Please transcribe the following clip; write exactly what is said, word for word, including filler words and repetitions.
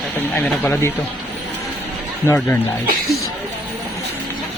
Ay, meron pala dito. Northern Lights.